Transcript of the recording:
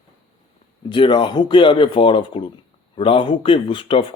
যে রাহুকে আগে power up করুন, রাহুকে বুস্ট আপ।